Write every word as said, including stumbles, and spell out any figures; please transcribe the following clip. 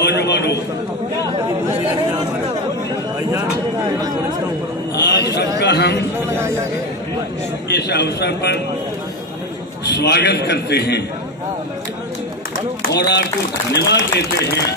नौजवानों, आप सबका हम इस अवसर पर स्वागत करते हैं और आपको धन्यवाद देते हैं।